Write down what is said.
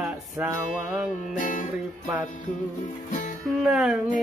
Sawang ning mripatku nanging.